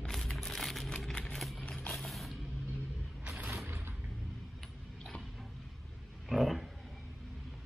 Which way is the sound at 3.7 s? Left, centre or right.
Right.